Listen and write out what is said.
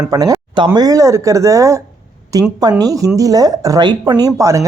பண்ணுங்கள். தமிழில் இருக்கிறத திங்க் பண்ணி ஹிந்தியில் ரைட் பண்ணியும் பாருங்கள்.